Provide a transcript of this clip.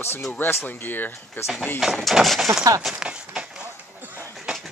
Some new wrestling gear because he needs it.